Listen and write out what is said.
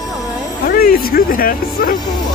How do you do that? It's so cool.